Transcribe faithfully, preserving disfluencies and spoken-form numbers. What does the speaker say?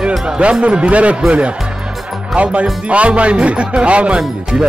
Evet abi. Ben bunu bilerek böyle yaptım. Almayayım değil. Almayayım değil. Almayayım değil. Bilerek.